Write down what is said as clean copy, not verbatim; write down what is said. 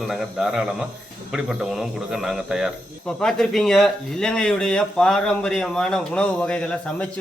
நாங்கள் தாராளமாக இப்படிப்பட்ட உணவும் கொடுக்க நாங்கள் தயார். இப்போ பார்த்துருப்பீங்க, இலங்கையுடைய பாரம்பரியமான உணவு வகைகளை சமைச்சு.